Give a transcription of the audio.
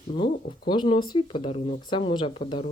Ну, у кожного свій подарунок. Це може подарунок.